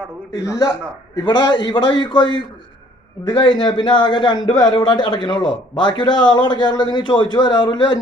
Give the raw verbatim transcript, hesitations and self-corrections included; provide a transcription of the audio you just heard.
ഇല്ല, ഇവിടെ ഇവിടെ ഈ കൊ- ഈ ഇത് കഴിഞ്ഞ പിന്നെ ആകെ രണ്ട് പേരെ ഇവിടെ അടയ്ക്കണുള്ളൂ. ബാക്കി ഒരാളും അടയ്ക്കാറില്ല. നിങ്ങൾ ചോദിച്ചു വരാറില്ല.